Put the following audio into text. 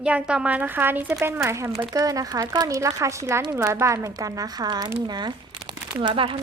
อย่างต่อมานะคะนี้จะเป็นหมายแฮมเบอร์เกอร์นะคะก็นี้ราคาชิ้นละ 100 บาทเหมือนกันนะคะ นี่นะ 100 บาทเท่านั้น